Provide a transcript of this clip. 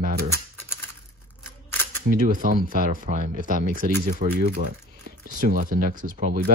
Matter. You can do a thumb fat of prime if that makes it easier for you, but just doing left index is probably better.